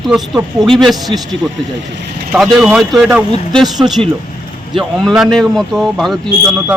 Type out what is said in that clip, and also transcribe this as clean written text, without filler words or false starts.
সন্ত্রস্ত পরিবেশ সৃষ্টি করতে চাইছে। তাদের হয়তো এটা উদ্দেশ্য ছিল যে অম্লানের মতো ভারতীয় জনতা।